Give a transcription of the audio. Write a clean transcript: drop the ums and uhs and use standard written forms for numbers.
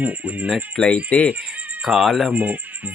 ఉన్నట్లయితే కాలము.